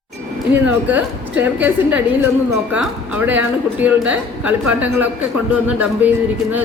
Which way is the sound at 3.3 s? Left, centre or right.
Centre.